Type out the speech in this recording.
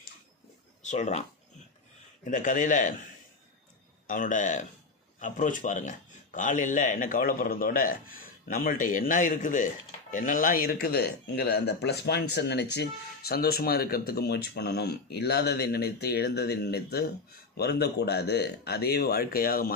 சொல்கிறான். இந்த கதையில் அவனோட அப்ரோச் பாருங்கள். காலையில் என்ன கவலைப்படுறதோட நம்மள்ட்ட என்ன இருக்குது, என்னெல்லாம் இருக்குதுங்கிற அந்த ப்ளஸ் பாயிண்ட்ஸை நினச்சி சந்தோஷமாக இருக்கிறதுக்கு முயற்சி பண்ணணும். இல்லாததை நினைத்து, இழந்ததை நினைத்து வருந்தக்கூடாது. அதே வாழ்க்கையாக.